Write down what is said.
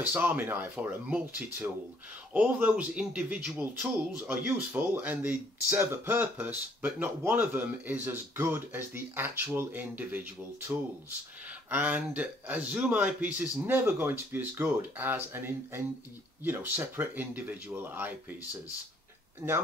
Swiss Army knife or a multi-tool. All those individual tools are useful and they serve a purpose, but not one of them is as good as the actual individual tools. And a zoom eyepiece is never going to be as good as an separate individual eyepieces. Now,